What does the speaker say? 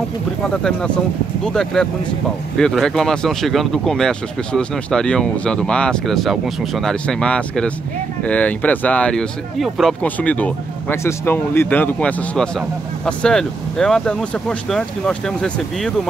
Cumprir com a determinação do decreto municipal. Pedro, reclamação chegando do comércio, as pessoas não estariam usando máscaras, alguns funcionários sem máscaras, empresários e o próprio consumidor. Como é que vocês estão lidando com essa situação? Acélio, é uma denúncia constante que nós temos recebido.